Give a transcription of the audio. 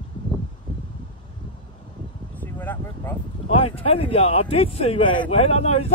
You see where that went, bruv? I ain't telling you, I did see where it went. I know exactly.